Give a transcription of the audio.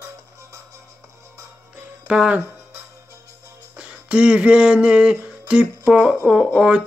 Ti viene tipo o.